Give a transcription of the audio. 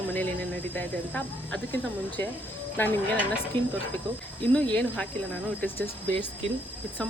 ಮನೇಲಿ ಏನೇನು ನಡೀತಾ ಇದೆ ಅಂತ. ಅದಕ್ಕಿಂತ ಮುಂಚೆ ನಾನು ನಿಮಗೆ ನನ್ನ ಸ್ಕಿನ್ ತೋರಿಸ್ಬೇಕು. ಇನ್ನೂ ಏನು ಹಾಕಿಲ್ಲ ನಾನು. It is just bare skin with some.